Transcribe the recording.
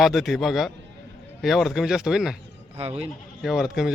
आदत आहे बघा. यावरात कमी जास्त होईल ना? हा, होईल. यावरात कमी.